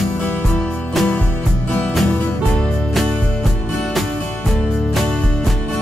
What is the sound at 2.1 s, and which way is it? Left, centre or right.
Music, centre.